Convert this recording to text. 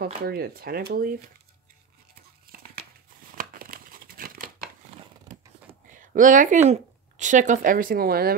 12:30 to 10, I believe. Like, I can check off every single one of them.